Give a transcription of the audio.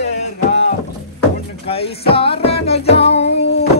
उनकै शरण जाउँ।